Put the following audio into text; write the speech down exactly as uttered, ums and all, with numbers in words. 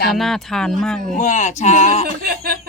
น่าทานมากเลย เมื่อเช้า